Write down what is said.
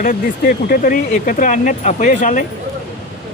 लढत दिसते, कुठेतरी एकत्र आणण्यात अपयश आलंय.